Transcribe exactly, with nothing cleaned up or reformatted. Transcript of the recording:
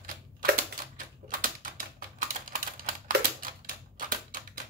(no speech)